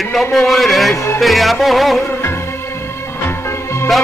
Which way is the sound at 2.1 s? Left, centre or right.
Left.